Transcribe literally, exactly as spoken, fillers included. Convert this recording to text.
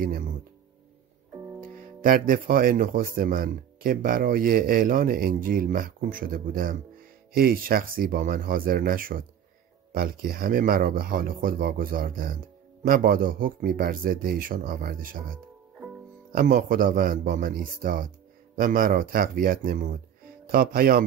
نمود. در دفاع نخست من که برای اعلان انجیل محکوم شده بودم، هیچ شخصی با من حاضر نشد، بلکه همه مرا به حال خود واگذاردند، مبادا حکمی بر ضد ایشان آورده شود. اما خداوند با من ایستاد و مرا تقویت نمود تا پیام.